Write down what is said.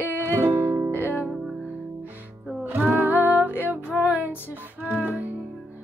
The love you're born to find.